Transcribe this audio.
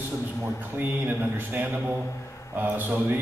Systems more clean and understandable. So